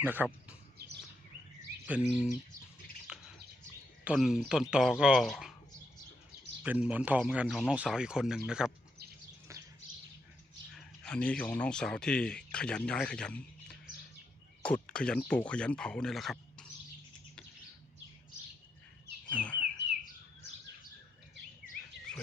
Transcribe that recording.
นะครับ เป็น ต้นตอก็ เป็นหมอนทองเหมือนกันของน้องสาวอีกคนหนึ่งนะครับ อันนี้ของน้องสาวที่ขยันย้ายขยัน ขุดขยันปลูกขยันเผาเนี่ยแหละครับ